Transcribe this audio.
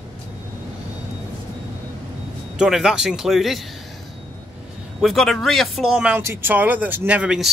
Don't know if that's included. We've got a rear floor mounted toilet that's never been